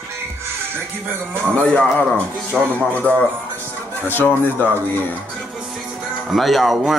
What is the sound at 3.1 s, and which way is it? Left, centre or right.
Speech, centre.